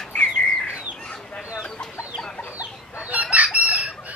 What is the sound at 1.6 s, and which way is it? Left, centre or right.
Chicken, centre.